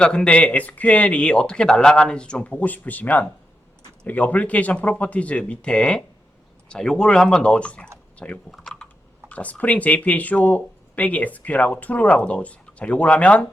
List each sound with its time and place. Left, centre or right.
0.0 s speech: centre
8.4 s typing: centre
9.3 s speech: centre